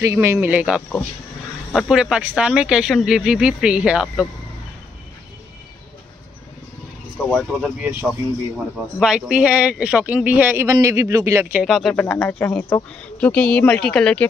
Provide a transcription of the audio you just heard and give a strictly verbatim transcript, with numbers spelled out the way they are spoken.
Free में ही मिलेगा आपको। और पूरे पाकिस्तान में cash on delivery भी फ्री है आप लोग। इसका व्हाइट ट्राउजर भी है, शॉकिंग भी है हमारे पास। वाइट भी है, शॉकिंग भी है, even navy blue भी लग जाएगा अगर बनाना चाहें तो, क्योंकि ये मल्टी कलर के।